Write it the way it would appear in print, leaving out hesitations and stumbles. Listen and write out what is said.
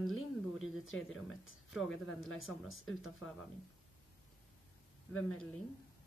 Linn bor i det tredje rummet? Frågade Vendela i somras utan förvarning. Vem är Linn?